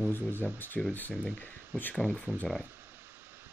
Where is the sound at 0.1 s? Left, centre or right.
Left.